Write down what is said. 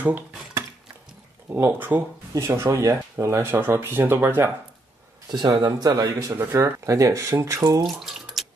抽、老抽，一小勺盐，然后来小勺郫县豆瓣酱。接下来咱们再来一个小料汁儿，来点生抽。